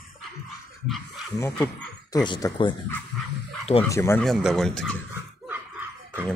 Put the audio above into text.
Ну, тут тоже такой тонкий момент довольно-таки.